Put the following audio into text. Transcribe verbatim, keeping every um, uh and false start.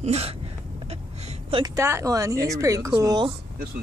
Look at that one. He's pretty Yeah, here we go. This cool. one's, this one's.